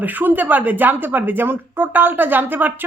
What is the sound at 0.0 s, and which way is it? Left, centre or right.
A woman's voice, right.